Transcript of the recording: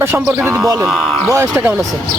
সম্পর্কে যদি বলেন, বয়সটা কেমন আছে?